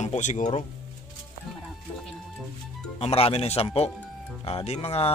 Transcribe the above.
10 siguro. Malaki na ho yun. Ah, marami na yung 10. Ah, di mga